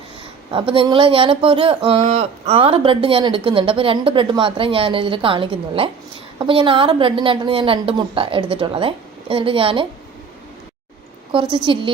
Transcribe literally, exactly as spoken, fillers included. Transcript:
അപ്പോൾ നിങ്ങൾ ഞാനിപ്പോൾ ഒരു ആറ് ബ്രെഡ് ഞാൻ എടുക്കുന്നുണ്ട്. അപ്പോൾ രണ്ട് ബ്രെഡ് മാത്രമേ ഞാൻ ഇതിൽ കാണിക്കുന്നുള്ളേ. അപ്പോൾ ഞാൻ ആറ് ബ്രെഡിനായിട്ടാണ് ഞാൻ രണ്ട് മുട്ട എടുത്തിട്ടുള്ളത്. എന്നിട്ട് ഞാൻ കുറച്ച് ചില്ലി.